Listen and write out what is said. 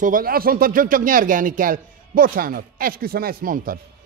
Szóval azt mondtad, csak nyergelni kell. Bocsánat, esküszöm, ezt mondtad.